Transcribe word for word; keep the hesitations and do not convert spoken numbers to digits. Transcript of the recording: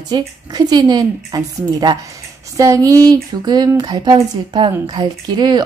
크지는 않습니다. 시장이 조금 갈팡질팡 갈 길을